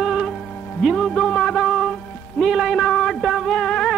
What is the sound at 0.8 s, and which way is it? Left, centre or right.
Music, centre.